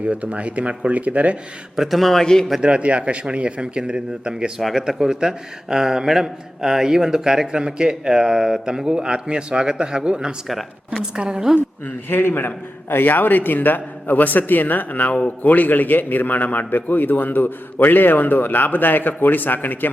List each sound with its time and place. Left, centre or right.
0.0 s speech: right
1.7 s a man's voice: centre
2.0 s a man's voice: centre
2.2 s a man's voice: centre
2.6 s a man's voice: right
4.6 s a man's voice: centre
12.0 s a man's voice: left